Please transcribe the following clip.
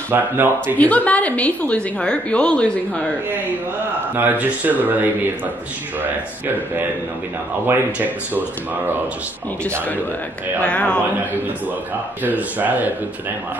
But not because... You got mad at me for losing hope. You're losing hope. Yeah, you are. No, just to relieve me of the stress. Go to bed and I'll be numb. I won't even check the scores tomorrow. I'll be done with it. You just go to work. Yeah, I won't know who wins the World Cup. If it was Australia, good for them.